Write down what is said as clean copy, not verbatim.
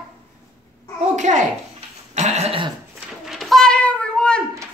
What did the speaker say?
Okay. Hi, everyone.